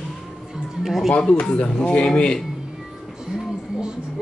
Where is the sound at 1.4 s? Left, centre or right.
Left.